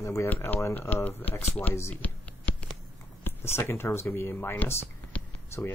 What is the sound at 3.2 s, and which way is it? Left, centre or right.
Speech, left.